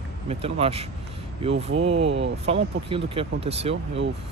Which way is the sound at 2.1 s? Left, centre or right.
Right.